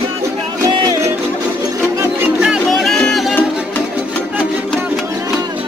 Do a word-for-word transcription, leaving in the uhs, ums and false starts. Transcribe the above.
Cascabel, tacita morada, tacita morada.